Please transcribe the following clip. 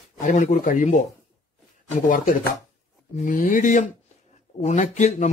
അരമണിക്കൂർ കഴിയുമ്പോൾ നമുക്ക് വറുത്തെടുക്കാം. മീഡിയം ഉണക്കിൽ.